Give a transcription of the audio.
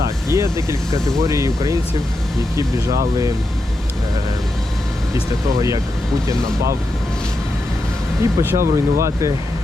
Так, є декілька категорій українців, які біжали після того, як Путін напав і почав руйнувати.